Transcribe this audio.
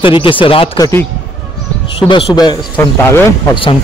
तरीके से रात कटी, सुबह सुबह संत आ गए और संत।